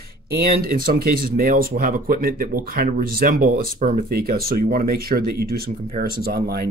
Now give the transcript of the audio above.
And in some cases, males will have equipment that will kind of resemble a spermatheca. So you want to make sure that you do some comparisons online.